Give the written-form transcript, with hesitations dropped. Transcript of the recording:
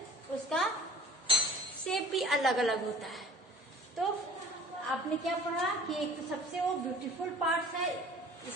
उसका शेप भी अलग अलग होता है। तो आपने क्या पढ़ा कि एक तो सबसे वो ब्यूटीफुल पार्ट्स है।